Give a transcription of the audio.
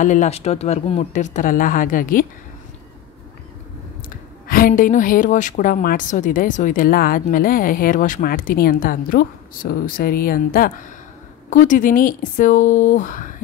ಹಾಲೆಲ್ಲ ಅಷ್ಟೊತ್ತವರೆಗೂ ಮುಟ್ಟಿರ್ತಾರಲ್ಲ, ಹಾಗಾಗಿ. ಆ್ಯಂಡ್ ಇನ್ನು hair wash ಕೂಡ ಮಾಡಿಸೋದಿದೆ. ಸೊ ಇದೆಲ್ಲ ಆದಮೇಲೆ ಹೇರ್ ವಾಶ್ ಮಾಡ್ತೀನಿ ಅಂತ ಅಂದರು. ಸೊ ಸರಿ ಅಂತ ಕೂತಿದ್ದೀನಿ. ಸೊ.